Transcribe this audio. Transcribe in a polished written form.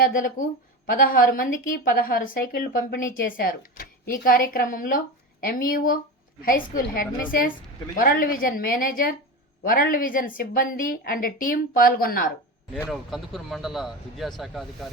విద్యార్థులకు 16 మందికి 16 సైకిళ్లు పంపిణీ చేశారు. ఈ కార్యక్రమంలో MEO, high school head missus, World Vision manager, World Vision సిబ్బంది అండ్ టీం పాల్గొన్నారు. నేను కందుకూరు మండల విద్యాశాఖ అధికారి.